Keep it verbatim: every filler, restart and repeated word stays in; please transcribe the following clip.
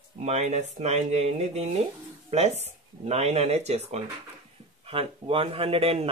Minus nine చేయండి, దీన్ని plus nine అనేది చేసుకోండి. One hundred and.